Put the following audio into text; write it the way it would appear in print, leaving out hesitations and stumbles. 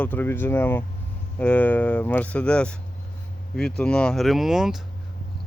Завтра відженемо Мерседес Віто на ремонт.